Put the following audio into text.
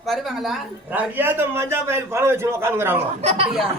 வருவாங்களா? ரெடியா இந்த மஞ்சா பயிர் பணம் வச்சு உட்காந்துக்கிறாங்க. அப்படியா?